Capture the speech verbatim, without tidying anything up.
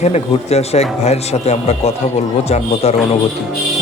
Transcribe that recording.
এখানে ঘুরতে আসা এক ভাইয়ের সাথে আমরা কথা বলবো, জানবো তার অনুভূতি।